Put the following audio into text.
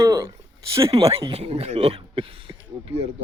Trzymaj go. Upierdol.